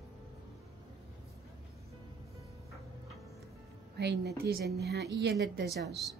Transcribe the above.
وهي النتيجة النهائية للدجاج.